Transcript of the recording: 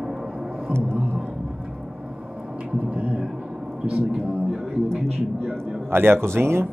Oh, wow. Look at that. Just like a little kitchen. Ali é a cozinha.